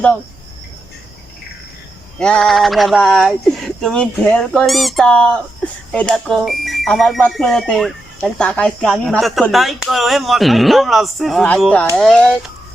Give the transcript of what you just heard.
দাও। হ্যাঁ না ভাই, তুমি ফেল করলি তাও। এ দেখো আমার বাদ করেতে, তাহলে টাকা আজকে আমি ভাগ করলি। তাই করো, এ মশাই কামড়াচ্ছে শুধু। আচ্ছা, এই।